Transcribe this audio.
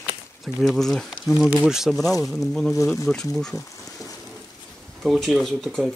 Так бы я бы уже намного больше собрал, уже намного дольше бы ушел. Получилась вот такая.